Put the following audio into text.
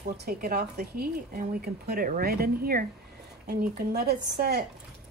We'll take it off the heat and we can put it right in here. And you can let it set.